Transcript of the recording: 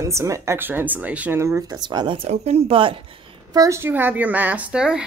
And some extra insulation in the roof, that's why that's open. But first you have your master.